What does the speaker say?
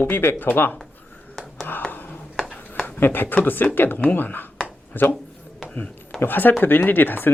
OB 벡터가 벡터도 쓸 게 너무 많아. 그죠? 화살표도 일일이 다 쓰는.